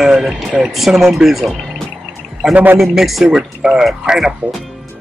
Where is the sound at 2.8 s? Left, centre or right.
Centre.